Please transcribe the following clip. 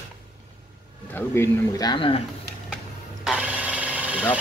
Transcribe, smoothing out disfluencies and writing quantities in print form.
Thử pin 18 nè. Đó.